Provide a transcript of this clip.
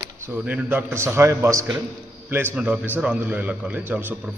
So నేను doctor Sahaya Bhaskaran, placement officer, Andhra Loyola College, also.